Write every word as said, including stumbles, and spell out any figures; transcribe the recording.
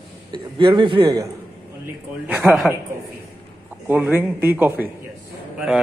Beer भी free है क्या? Only cold drink, tea, coffee. Cold drink, tea, coffee. Yes.